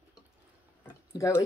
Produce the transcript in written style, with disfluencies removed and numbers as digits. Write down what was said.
Go.